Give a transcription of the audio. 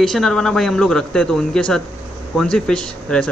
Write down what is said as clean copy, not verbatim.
Asian arowana भाई हम लोग रखते हैं तो उनके साथ कौन सी फ़िश रह सकती?